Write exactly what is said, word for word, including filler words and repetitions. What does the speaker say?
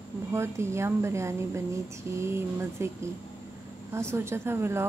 बहुत यम बिरयानी बनी थी, मज़े की। हाँ, सोचा था व्लॉग।